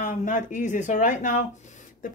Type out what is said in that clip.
Not easy. So right now, the